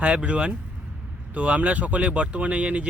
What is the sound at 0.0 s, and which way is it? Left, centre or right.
Speech, right.